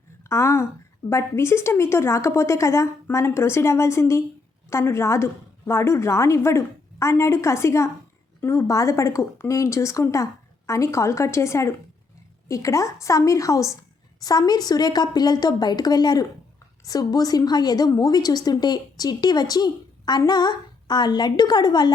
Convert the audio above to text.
But విశిష్ట మీతో రాకపోతే కదా మనం ప్రొసీడ్ అవ్వాల్సింది. తను రాదు, వాడు రానివ్వడు అన్నాడు కసిగా. నువ్వు బాధపడకు, నేను చూసుకుంటా అని కాల్ కట్ చేశాడు. ఇక్కడ సమీర్ హౌస్. సమీర్ సురేఖ పిల్లలతో బయటకు వెళ్ళారు. సుబ్బు సింహ ఏదో మూవీ చూస్తుంటే చిట్టి వచ్చి, అన్నా ఆ లడ్డుగాడు వాళ్ళ